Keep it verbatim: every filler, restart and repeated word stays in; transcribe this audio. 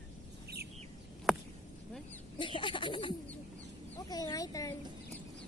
Okay, my turn.